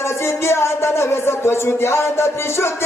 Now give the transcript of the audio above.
सिद्धी अंत नवे सत्व शुद्धी अंत त्रिशुद्धी.